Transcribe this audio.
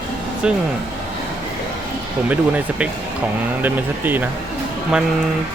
ซึ่งผมไปดูในสเปคของ Dimensity นะ มัน